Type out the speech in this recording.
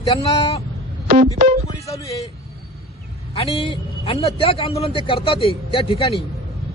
त्यांना बीपीची गोळी चालू आहे आणि अन्नत्याग आंदोलन ते करतात आहे त्या ठिकाणी.